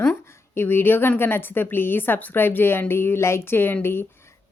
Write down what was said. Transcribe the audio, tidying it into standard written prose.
ఈ వీడియో కనుక నచ్చితే ప్లీజ్ సబ్స్క్రైబ్ చేయండి, లైక్ చేయండి.